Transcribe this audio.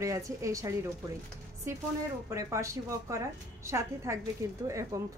আছে এই শাড়ির ওপরেই, সিফনের ওপরে পার্সি ওয়ার্ক করা, সাথে থাকবে কিন্তু এরকম।